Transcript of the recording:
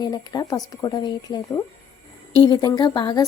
నేను ఇక్కడ పసుపు కూడా వేయట్లేదు. ఈ విధంగా బాగా